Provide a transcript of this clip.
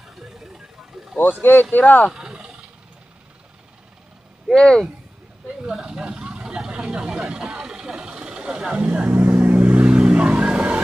O, sige, tira. Sige.